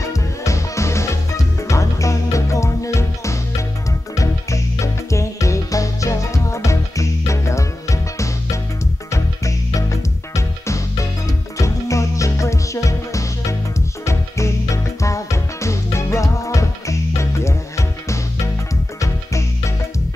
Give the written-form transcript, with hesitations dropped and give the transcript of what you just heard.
Man on the corner can't get a job. No. Too much pressure, him have to rob. Yeah.